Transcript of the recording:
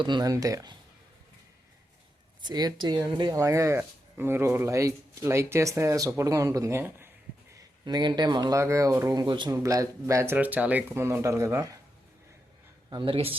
అంతే. షేర్ చేయండి. అలాగే మీరు లైక్ చేస్తే సపోర్ట్గా ఉంటుంది. ఎందుకంటే మనలాగా రూమ్కి వచ్చిన బ్యాచిలర్స్ చాలా ఎక్కువ మంది ఉంటారు కదా, అందరికీ.